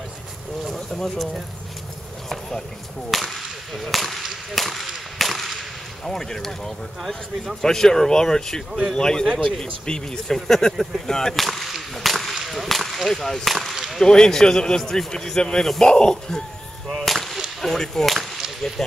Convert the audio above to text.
Oh, the muzzle. That's fucking cool. I want to get a revolver. If I shoot a revolver, I'd shoot the light, it'd like be BBs coming. Nah, I'd be shooting the size. Dwayne shows up with those 357 and a ball. 44. Get that.